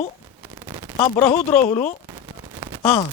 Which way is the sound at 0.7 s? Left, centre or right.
Centre.